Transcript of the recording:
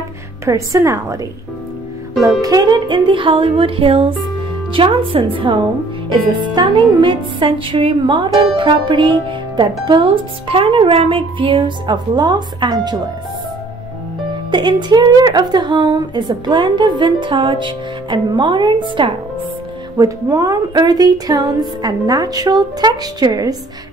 Personality. Located in the Hollywood Hills, Johnson's home is a stunning mid-century modern property that boasts panoramic views of Los Angeles. The interior of the home is a blend of vintage and modern styles, with warm earthy tones and natural textures.